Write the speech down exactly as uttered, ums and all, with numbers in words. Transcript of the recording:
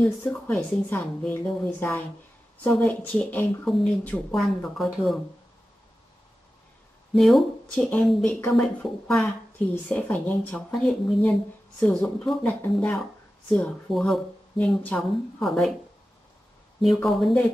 Như sức khỏe sinh sản về lâu về dài. Do vậy, chị em không nên chủ quan và coi thường. Nếu chị em bị các bệnh phụ khoa thì sẽ phải nhanh chóng phát hiện nguyên nhân, sử dụng thuốc đặt âm đạo, rửa phù hợp, nhanh chóng khỏi bệnh. Nếu có vấn đề.